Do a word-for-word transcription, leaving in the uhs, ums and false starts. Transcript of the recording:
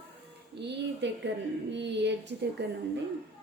ఈ దగ్గర ఈ ఎడ్జ్ దగ్గర నుండి.